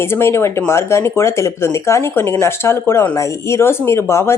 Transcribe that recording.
నిజమైనటువంటి మార్గాన్ని కూడా తెలుపుతుంది. కానీ కొన్ని నష్టాలు కూడా ఉన్నాయి. ఈ రోజు మీరు.